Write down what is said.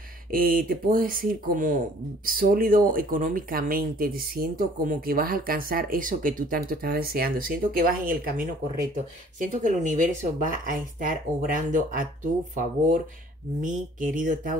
Te puedo decir como sólido económicamente, te siento como que vas a alcanzar eso que tú tanto estás deseando. Siento que vas en el camino correcto. Siento que el universo va a estar obrando a tu favor, mi querido Tauro.